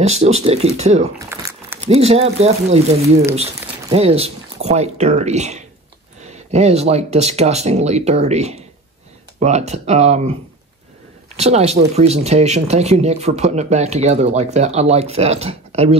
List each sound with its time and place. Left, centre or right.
0.0 s speech: right
11.3 s speech: right